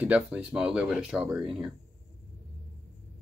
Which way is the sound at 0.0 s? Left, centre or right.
Centre.